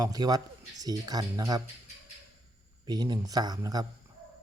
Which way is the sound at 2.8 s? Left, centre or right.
Centre.